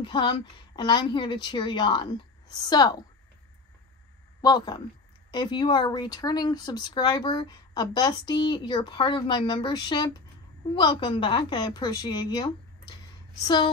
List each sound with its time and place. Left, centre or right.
0.0 s a woman's voice: centre
4.4 s a man's voice: centre